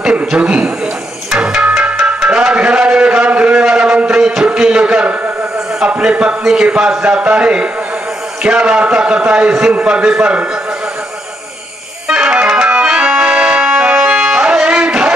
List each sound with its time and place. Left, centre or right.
0.0 s a sound: centre
0.4 s a man's voice: right
1.4 s music: right
1.8 s tabla: right
2.2 s music: right
2.9 s a sound: right
5.9 s a man's voice: right
12.1 s music: right
14.1 s music: centre
14.4 s music: right